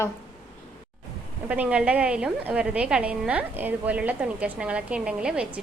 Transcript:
അപ്പോൾ നിങ്ങളുടെ കയ്യിലും വെറുതെ കളയുന്ന ഇതുപോലുള്ള തുണിക്കഷ്ണങ്ങളൊക്കെ ഉണ്ടെങ്കിൽ വെച്ചിട്ട്.